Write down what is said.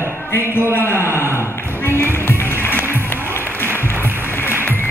Encore 啦。欢迎。